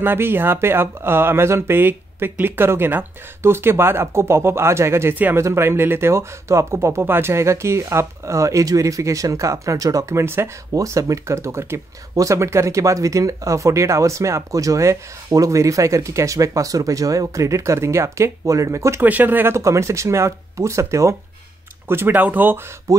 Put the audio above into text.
भी यहाँ पे आप अमेजोन पे पे क्लिक करोगे ना तो उसके बाद आपको पॉपअप आ जाएगा। जैसे ही अमेजॉन प्राइम ले लेते हो तो आपको पॉपअप आ जाएगा कि आप एज वेरिफिकेशन का अपना जो डॉक्यूमेंट्स है वो सबमिट कर दो करके। वो सबमिट करने के बाद with in 48 hours में आपको जो है वो लोग वेरीफाई करके कैशबैक 500 रुपये जो है वो क्रेडिट कर देंगे आपके वॉलेट में। कुछ क्वेश्चन रहेगा तो कमेंट सेक्शन में आप पूछ सकते हो, कुछ भी डाउट हो पूछ।